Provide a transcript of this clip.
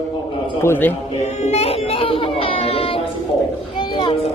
พูดสิ